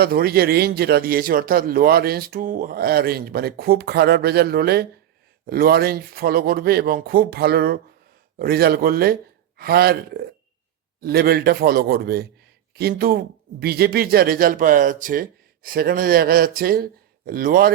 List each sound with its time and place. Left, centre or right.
0.0 s a man's voice: right